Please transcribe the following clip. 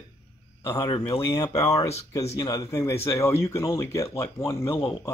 100 milliamp hours, because, you know, the thing they say, oh, you can only get like 1